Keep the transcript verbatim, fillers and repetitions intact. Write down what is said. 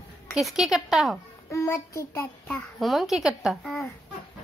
किसकी कट्टा हो? उमर की कट्टा। उमंग की कट्टा। हाँ।